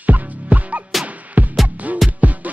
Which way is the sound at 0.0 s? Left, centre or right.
Right.